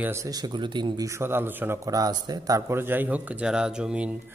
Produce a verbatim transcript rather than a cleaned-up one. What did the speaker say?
আছে, সেগুলোতে বিশদ আলোচনা করা আছে। তারপরে যাই হোক, যারা জমিন।